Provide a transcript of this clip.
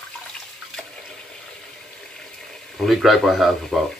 Only gripe I have about